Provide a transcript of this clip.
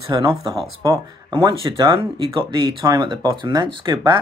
Turn off the hotspot, and once you're done, you've got the time at the bottom there. Just go back.